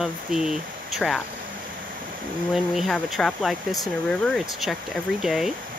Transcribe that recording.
Of the trap. When we have a trap like this in a river, it's checked every day.